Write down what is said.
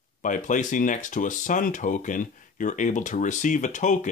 By placing next to a sun token, you're able to receive a token.